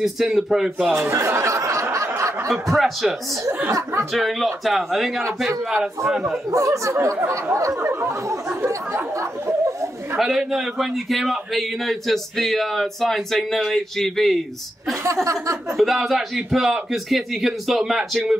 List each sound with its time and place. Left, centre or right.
0.0 s a man's voice: centre
1.1 s a sound: right
2.1 s snicker: right
2.4 s a man's voice: centre
3.7 s speech: right
4.1 s a man's voice: centre
6.5 s speech: right
7.8 s speech: right
10.1 s a man's voice: centre
15.7 s a man's voice: centre